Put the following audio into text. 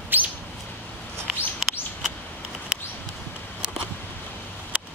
(no speech)